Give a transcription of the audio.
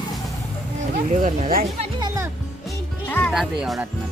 Video करणार आहे. एवढाच.